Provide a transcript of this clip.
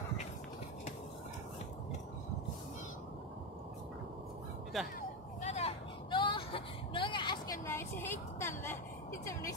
Mitä? Kato, no äsken näin, se heitti tälle. Sitten se meni.